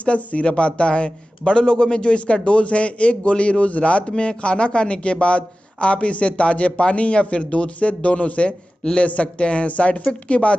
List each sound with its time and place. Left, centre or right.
0.0 s speech: left